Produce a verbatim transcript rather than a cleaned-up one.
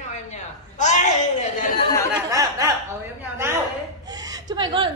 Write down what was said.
Em nha. Ê, nè, nè, nè, nè, nè, nè. Ờ, em nhau đi. Chúng mày có.